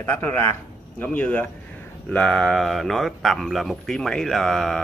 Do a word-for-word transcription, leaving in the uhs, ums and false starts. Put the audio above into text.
Tách nó ra giống như là nó tầm là một ký mấy là.